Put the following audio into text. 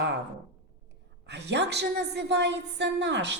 А як же називається наш